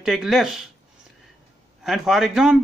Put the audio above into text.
Take less. And for example,